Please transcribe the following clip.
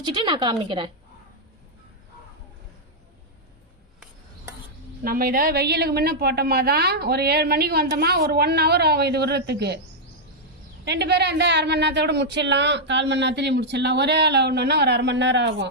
வச்சுட்டு நான் காமிக்கிறேன். நம்ம இதை வெயிலுக்கு முன்ன போட்டோமா தான் ஒரு 7 மணிக்கு வந்தோமா ஒரு 1 hour ஆகும் இது விடுறதுக்கு. 2 பேரும் அந்த அரை மணி நேரத்தோட முடிச்சிடலாம், 1/4 மணி நேரத்துலேயும் முடிச்சிடலாம். ஒரே ஆள் ஆகணுன்னா ஒரு அரை மணி நேரம் ஆகும்.